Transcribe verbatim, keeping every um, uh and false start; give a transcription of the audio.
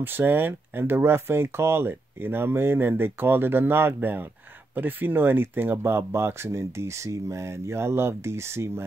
I'm saying? And the ref ain't call it. You know what I mean? And they called it a knockdown. But if you know anything about boxing in D C, man, yo, I love D C, man.